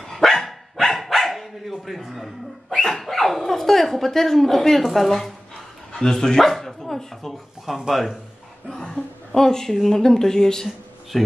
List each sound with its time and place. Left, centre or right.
0.0 s dog: centre
4.9 s speech: centre
8.6 s speech: centre
11.1 s speech: centre